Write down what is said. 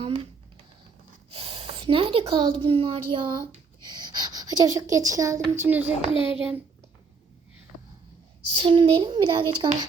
Üf, nerede kaldı bunlar ya? Hocam çok geç geldiğim için özür dilerim. Sorun değil mi? Bir daha geç kalma.